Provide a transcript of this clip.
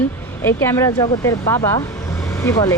এই ক্যামেরা জগতের বাবা কি বলে।